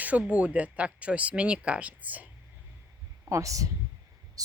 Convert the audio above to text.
Що буде, так щось мені кажеться. Ось.